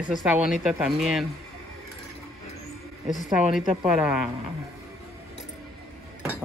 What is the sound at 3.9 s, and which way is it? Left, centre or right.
Speech, centre.